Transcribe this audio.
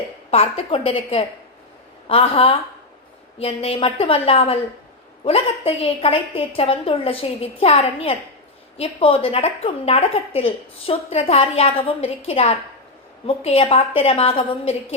பார்த்து கொண்டிருக்க. ஆஹா, என்னை மட்டுமல்லாமல் உலகத்தையே கடைத்தேற்ற வந்துள்ள ஸ்ரீ வித்யாரண்யர் இப்போது நடக்கும் நாடகத்தில் சூத்திரதாரியாகவும் இருக்கிறார், முக்கிய பாத்திரமாகவும் இருக்கிறார்.